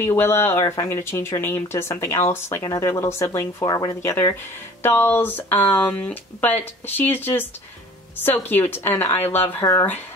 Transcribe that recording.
Willa or if I'm going to change her name to something else, like another little sibling for one of the other dolls. But she's just so cute and I love her.